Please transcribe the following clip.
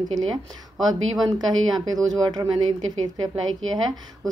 के लिए। और B1 का ही यहाँ पे रोज़ वाटर मैंने इनके फेस पे अप्लाई किया है।